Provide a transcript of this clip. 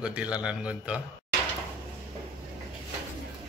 ಗೊತ್ತಿಲ್ಲ ನನಗಂತೂ.